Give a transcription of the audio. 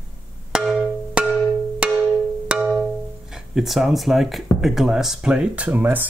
It sounds like a glass plate, a massive.